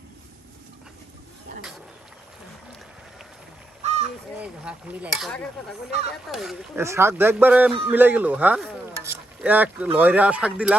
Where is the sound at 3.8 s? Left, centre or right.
Centre.